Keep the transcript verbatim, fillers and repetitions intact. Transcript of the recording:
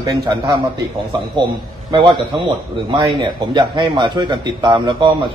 เป็นฉันทามติของสังคมไม่ว่าจะทั้งหมดหรือไม่เนี่ยผมอยากให้มาช่วยกันติดตามแล้วก็มา